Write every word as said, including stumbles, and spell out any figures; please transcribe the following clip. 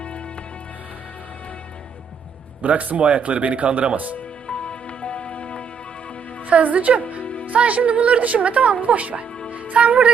Bıraksın bu ayakları, beni kandıramaz. Sözlücüm, sen şimdi bunları düşünme, tamam mı? Boş ver. Sen burada